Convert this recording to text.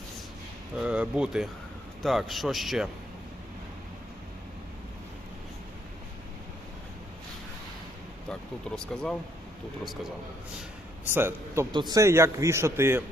Бути. Так, що ще? Так, тут розказав, тут розказав. Все. Тобто це як вішати.